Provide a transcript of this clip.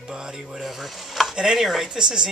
Body, whatever. At any rate, this is